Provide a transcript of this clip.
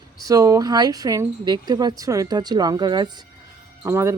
So hi friend, দেখতে পাচ্ছ এটা হচ্ছে লঙ্কা গাছ আমাদের।